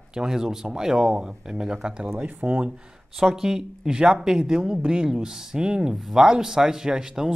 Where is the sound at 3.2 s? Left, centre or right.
Centre.